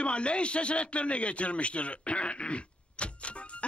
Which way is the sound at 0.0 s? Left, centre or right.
Left.